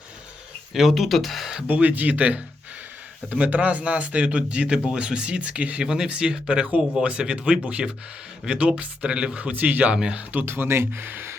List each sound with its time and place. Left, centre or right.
0.7 s speech: centre
1.6 s speech: right
5.8 s speech: centre; by 9.9 s right
9.9 s speech: right
10.4 s speech: right
11.0 s speech: right